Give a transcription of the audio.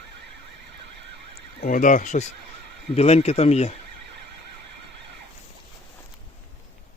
О, да, щось біленьке там є.